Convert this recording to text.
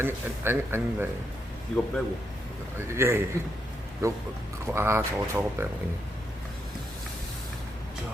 아닙니다. 예. 이거 빼고. 예. 저거 빼고. 예.